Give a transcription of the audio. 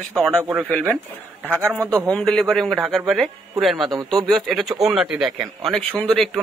সাথে অর্ডার করে ফেলবেন। ঢাকার মধ্যে হোম ডেলিভারি এবং ঢাকার বাইরে কুরিয়ার মাধ্যমে। তো ভিউয়ার্স, এটা হচ্ছে ওড়নাটি দেখেন, অনেক সুন্দর একটু।